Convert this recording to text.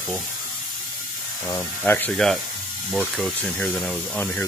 I actually got more coats in here than I was on here.